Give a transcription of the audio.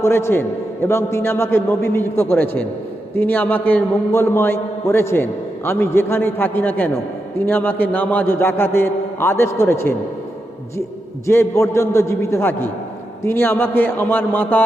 করেছেন এবং তিনি আমাকে নবী নিযুক্ত করেছেন। তিনি আমাকে মঙ্গলময় করেছেন আমি যেখানেই থাকি না কেন। তিনি আমাকে নামাজ ও যাকাতের আদেশ করেছেন যে পর্যন্ত জীবিত থাকি। তিনি আমাকে আমার মাতা।